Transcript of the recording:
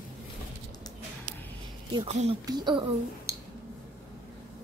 You're gonna be uh-oh.